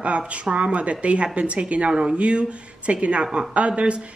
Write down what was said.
Of trauma that they have been taking out on you, taking out on others.